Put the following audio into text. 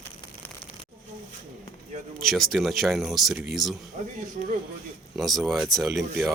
Частина чайного сервізу. Називається Олімпіада.